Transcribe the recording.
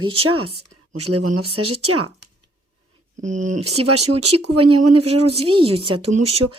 Час, можливо, на все життя. Всі ваші очікування, вони вже розвіються, тому що